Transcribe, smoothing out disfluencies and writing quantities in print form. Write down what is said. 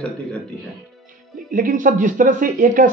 चलती रहती है। लेकिन सर, जिस तरह से एक